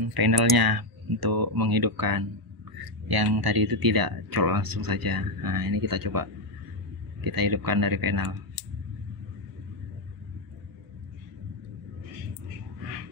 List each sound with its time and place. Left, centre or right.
0.0 s speech: right